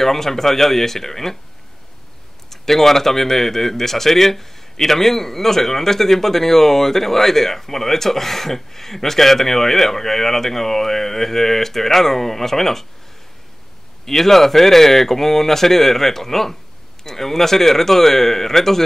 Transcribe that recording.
Vamos a empezar ya The Eleven, ¿eh? Tengo ganas también de esa serie. Y también, no sé, durante este tiempo he tenido la idea. Bueno, de hecho, no es que haya tenido la idea, porque la idea la tengo desde este verano, más o menos. Y es la de hacer como una serie de retos, ¿no? Una serie de retos.